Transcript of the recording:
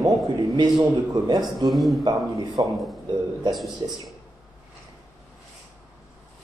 Que les maisons de commerce dominent parmi les formes d'association.